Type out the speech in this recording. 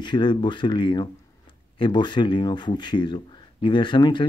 Uccidere Borsellino e Borsellino fu ucciso. Diversamente.